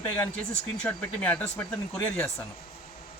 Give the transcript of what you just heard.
Pay కానీ చేసి screen shot పెట్టి మీ అడ్రస్ పెడితే నేను కొరియర్ చేస్తాను.